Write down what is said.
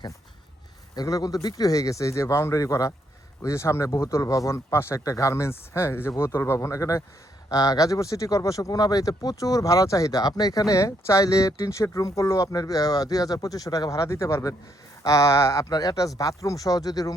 এগুলো কিন্তু বিক্রি হয়ে গেছে। এই যে বাউন্ডারি করা, ওই যে সামনে বহুতল ভবন, পাশে একটা গার্মেন্টস, হ্যাঁ, এই যে বহুতল ভবন। এখানে গাজীপুর সিটি কর্পোরেশন কোনাবাড়িতে প্রচুর ভাড়া চাহিদা। আপনি এখানে চাইলে tin shed room করলেও আপনার 2000-2500 টাকা ভাড়া দিতে পারবেন। আপনার অ্যাটাচ বাথরুম সহ যদি রুম।